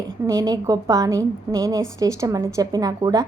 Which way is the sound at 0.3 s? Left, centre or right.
Centre.